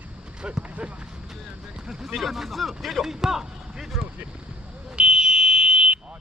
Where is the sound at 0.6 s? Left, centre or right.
Right.